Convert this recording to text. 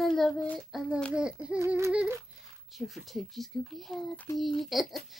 I love it. I love it. Cheer for She's gonna be happy.